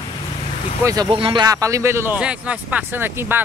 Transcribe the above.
Que coisa boa que nós vamos levar para Limoeiro do Norte. Gente, nós passando aqui em